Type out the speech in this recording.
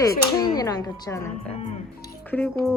체인이랑 교체하는 거야. 그리고.